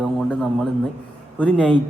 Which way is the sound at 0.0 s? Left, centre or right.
Centre.